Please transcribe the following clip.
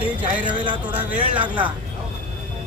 जाहीर व्हायला थोडा वेळ लागला.